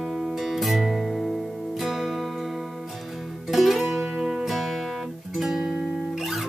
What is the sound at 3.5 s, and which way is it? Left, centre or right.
Music, centre.